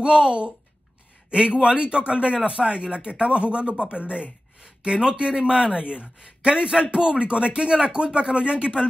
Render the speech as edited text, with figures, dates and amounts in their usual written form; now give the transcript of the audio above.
Jugó igualito que el de las Águilas, que estaba jugando para perder, que no tiene manager. ¿Qué dice el público? ¿De quién es la culpa que los Yankees perdieron?